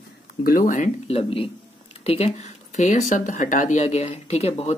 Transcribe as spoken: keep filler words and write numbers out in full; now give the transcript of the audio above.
Glow and lovely, ठीक है। Fair शब्द हटा दिया गया है, ठीक है, बहुत।